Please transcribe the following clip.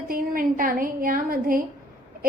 3 मिनिटाने यामध्ये.